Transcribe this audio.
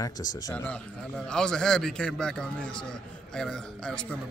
Decision. I know. I was ahead. He came back on me, so I gotta spin the.